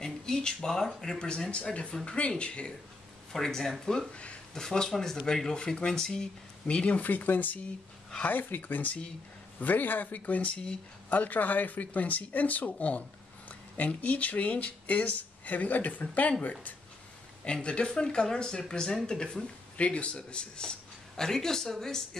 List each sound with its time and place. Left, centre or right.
0.0 s speech: centre
3.3 s speech: centre
4.1 s speech: left
4.6 s speech: centre
7.0 s speech: left; by 10.8 s centre
11.1 s speech: left
17.5 s speech: centre